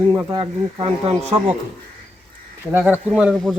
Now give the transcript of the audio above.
মাথা একদম কান টান সব ওকে। এলাকার কুরবানির উপর।